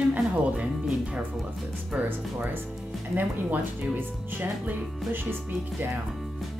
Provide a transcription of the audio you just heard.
And hold him, being careful of the spurs, of course. And then what you want to do is gently push his beak down.